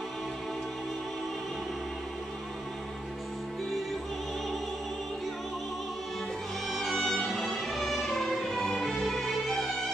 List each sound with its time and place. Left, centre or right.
6.7 s music: centre